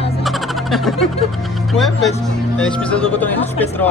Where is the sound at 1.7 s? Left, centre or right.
Centre.